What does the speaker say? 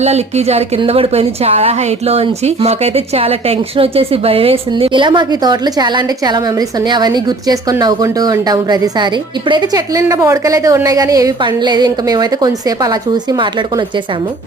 లిక్కీ జారి కింద పడిపోయింది చాలా హైట్ లో ఉంచి. మాకైతే చాలా టెన్షన్ వచ్చేసి భయం వేసింది. ఇలా మాకు ఈ తోటలో చాలా అంటే చాలా మెమరీస్ ఉన్నాయి. అవన్నీ గుర్తు చేసుకొని నవ్వుకుంటూ ఉంటాము ప్రతిసారి. ఇప్పుడైతే చెట్ల నిండా మామిడికాయలు అయితే ఉన్నాయి కానీ ఏవి పండలేదు. ఇంకా మేమైతే కొంచెంసేపు అలా చూసి మాట్లాడుకుని వచ్చేసాము.